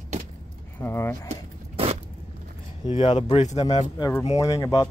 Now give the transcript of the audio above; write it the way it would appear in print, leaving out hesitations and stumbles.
All right. You got to brief them every morning about